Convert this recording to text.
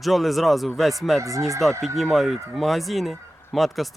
Бджоли зразу весь мед з гнізда піднімають в магазини, матка.